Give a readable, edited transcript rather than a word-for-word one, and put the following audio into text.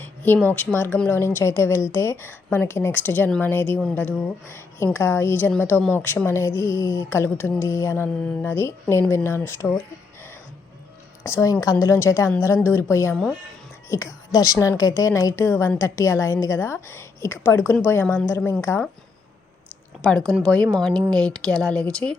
ఈ మోక్ష మార్గంలో నుంచి అయితే వెళ్తే మనకి నెక్స్ట్ జన్మ అనేది ఉండదు, ఇంకా ఈ జన్మతో మోక్షం అనేది కలుగుతుంది అని అన్నది నేను విన్నాను స్టోరీ. సో ఇంకా అందులోంచి అయితే అందరం దూరిపోయాము. ఇక దర్శనానికి అయితే నైట్ 1:30 అలా అయింది కదా, ఇక పడుకుని పోయాము అందరం. ఇంకా పడుకుని పోయి మార్నింగ్ 8కి అలా లెగిచి.